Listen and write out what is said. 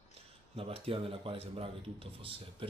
Una partita nella quale sembrava che tutto fosse per